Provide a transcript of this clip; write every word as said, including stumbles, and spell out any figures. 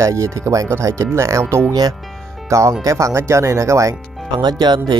Gì thì các bạn có thể chỉnh là auto nha. Còn cái phần ở trên này nè các bạn, phần ở trên thì.